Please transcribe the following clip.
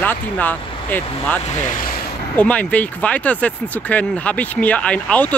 Slatina et Madhe. Um meinen Weg weitersetzen zu können, habe ich mir ein Auto